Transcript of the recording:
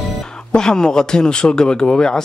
Waxaa muuqata inuu soo gabagaboobay.